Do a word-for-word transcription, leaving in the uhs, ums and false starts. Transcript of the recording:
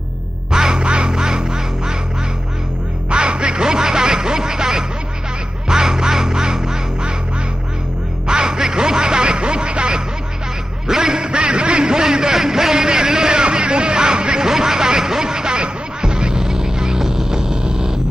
Hartig, Ruckstark, Ruckstark, Hartig, Ruckstark, Ruckstark, Blink wie Windhunde, Tony Leer und Hartig, Ruckstark, Ruckstark.